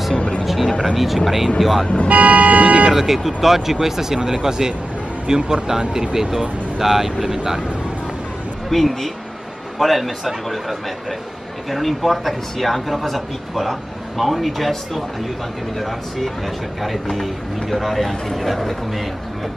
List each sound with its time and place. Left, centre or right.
0.1 s a sound: left
0.5 s a sound: centre
0.9 s speech: centre
2.0 s speech: right
2.9 s speech: centre
8.6 s speech: centre
16.8 s speech: centre